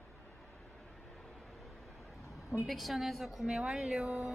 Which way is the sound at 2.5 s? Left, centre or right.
Centre.